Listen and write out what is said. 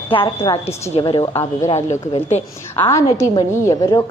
Character artist ఎవరో ఆ వివరాల్లోకి వెళ్తే ఆ నటీమణి ఎవరో.